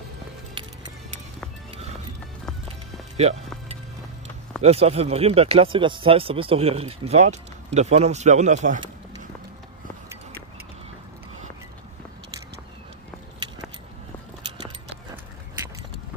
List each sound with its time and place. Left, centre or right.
3.2 s music: right
4.6 s speech: right